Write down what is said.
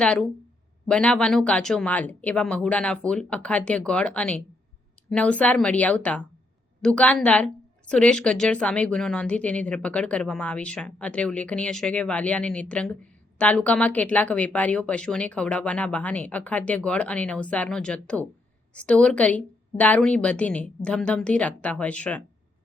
દારૂ બનાવવાનો કાચો માલ એવા મહુડાના ફૂલ, અખાદ્ય ગોળ અને નવસાર મળી આવતા દુકાનદાર સુરેશ ગજ્જર સામે ગુનો નોંધી તેની ધરપકડ કરવામાં આવી છે. અત્રે ઉલ્લેખનીય છે કે વાલિયા અને નેત્રંગ તાલુકામાં કેટલાક વેપારીઓ પશુઓને ખવડાવવાના બહાને અખાદ્ય ગોળ અને નવસારનો જથ્થો સ્ટોર કરી દારૂની બતીને ધમધમતી રાખતા હોય છે.